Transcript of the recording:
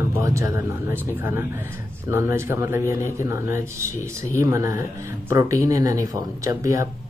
बहुत ज़्यादा नॉनवेज नहीं खाना। नॉनवेज का मतलब ये नहीं है कि नॉनवेज से ही मना है, protein in any form. जब भी आप